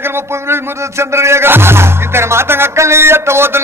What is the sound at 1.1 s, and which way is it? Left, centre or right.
Music, right.